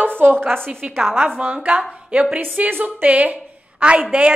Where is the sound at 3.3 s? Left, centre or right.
Right.